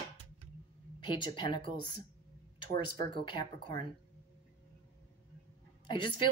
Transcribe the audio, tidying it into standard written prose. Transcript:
Page of Pentacles, Taurus, Virgo, Capricorn. I just feel